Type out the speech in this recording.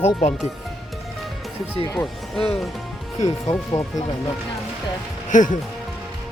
ของปลอมติ 14 คน เออ คือของปลอมคือกันเนาะ งามแต่